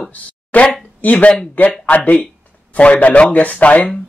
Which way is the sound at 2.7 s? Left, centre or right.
Left.